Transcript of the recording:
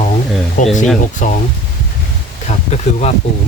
เออ 6462 ครับ ก็คือว่าปู่